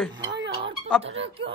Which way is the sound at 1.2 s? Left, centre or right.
Centre.